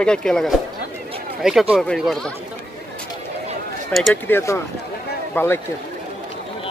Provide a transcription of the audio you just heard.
పైకెక్కి ఎలాగా పైకెక్కు కొడతాం, పైకెక్కి తీస్తాం బల్లెక్కి.